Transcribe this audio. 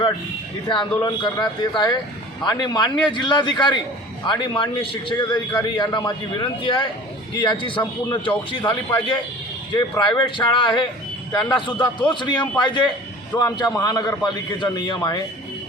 गट इथे आंदोलन करण्यात येत आहे आणि माननीय जिल्हाधिकारी आणि माननीय शिक्षणाधिकारी यांना माझी विनंती आहे की याची संपूर्ण चौकशी झाली पाहिजे. जे प्रायव्हेट शाळा आहे त्यांनासुद्धा तोच नियम पाहिजे जो आमच्या महानगरपालिकेचा नियम आहे.